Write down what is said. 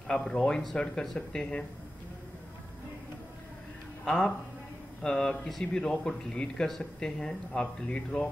आप रो इंसर्ट कर सकते हैं, आप किसी भी रो को डिलीट कर सकते हैं, आप डिलीट रो।